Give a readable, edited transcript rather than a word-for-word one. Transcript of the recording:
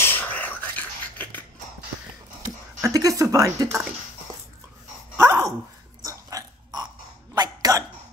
I think I survived, did I? Oh! Oh my god!